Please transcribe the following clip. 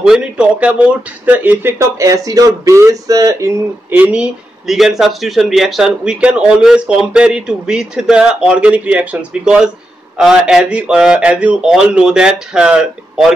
When we talk about the effect of acid or base in any ligand substitution reaction, we can always compare it with the organic reactions, because as you all know that